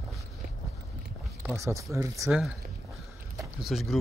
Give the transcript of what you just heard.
Passat w RC. Tu coś grubego.